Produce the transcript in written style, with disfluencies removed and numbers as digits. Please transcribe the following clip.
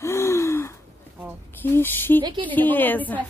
Que chiqueza.